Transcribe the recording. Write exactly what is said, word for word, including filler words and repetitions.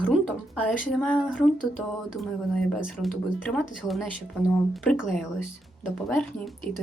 ґрунтом. Але якщо немає ґрунту, то, думаю, воно і без ґрунту буде триматись. Головне, щоб воно приклеїлось до поверхні, і.